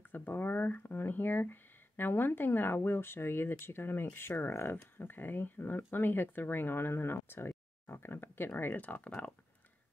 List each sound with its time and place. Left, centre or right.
0.1 s speech: left